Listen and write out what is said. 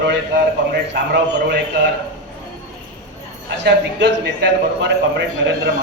Parulekar, comrade Shamrao Parulekar अशा दिग्गज नेत्यांबरोबर कॉम्रेड नरेंद्र.